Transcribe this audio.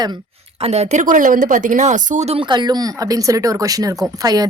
அந்த திருக்குறளில் வந்து பார்த்தீங்கன்னா சூதும் கல்லும் அப்படின்னு சொல்லிட்டு ஒரு கொஷின் இருக்கும்.